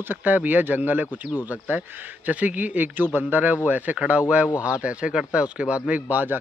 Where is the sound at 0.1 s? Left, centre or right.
Right.